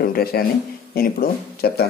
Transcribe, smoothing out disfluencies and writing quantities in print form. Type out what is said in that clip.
విషయాన్ని నేను ఇప్పుడు చెప్తాను.